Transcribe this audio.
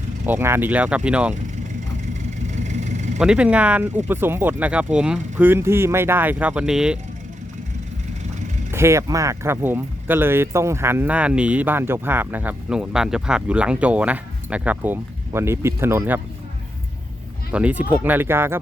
ออกงานอีกแล้วครับพี่น้อง วันนี้เป็นงานอุปสมบทนะครับผมพื้นที่ไม่ได้ครับวันนี้ แคบมากครับผมก็เลยต้องหันหน้าหนีบ้านเจ้าภาพนะครับนู่นบ้านเจ้าภาพอยู่หลังจอนะครับผมวันนี้ปิดถนนครับ ตอนนี้ 16 นาฬิกาครับ